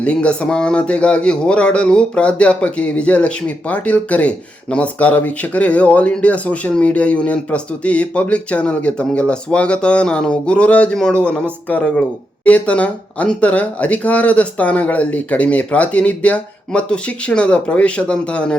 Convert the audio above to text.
ಲಿಂಗ ಸಮಾನತೆಗಾಗಿ ಹೋರಾಡಲು ಪ್ರಾಧ್ಯಾಪಕಿ ವಿಜಯಲಕ್ಷ್ಮಿ ಪಾಟೀಲ್ ಕರೆ. ನಮಸ್ಕಾರ ವೀಕ್ಷಕರೇ, All India Social Media Union ಪ್ರಸ್ತುತಿ ಪಬ್ಲಿಕ್ ಚಾನೆಲ್ಗೆ ತಮಗೆಲ್ಲ ಸ್ವಾಗತ. ನಾನು ಗುರುರಾಜ್ ಮಾಡುವ ನಮಸ್ಕಾರಗಳು. ವೇತನ ಅಂತರ, ಅಧಿಕಾರದ ಸ್ಥಾನಗಳಲ್ಲಿ ಕಡಿಮೆ ಪ್ರಾತಿನಿಧ್ಯ ಮತ್ತು ಶಿಕ್ಷಣದ ಪ್ರವೇಶದಂತಹ.